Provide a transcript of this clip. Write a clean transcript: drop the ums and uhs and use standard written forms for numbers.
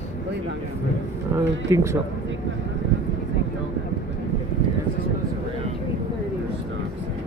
I think so.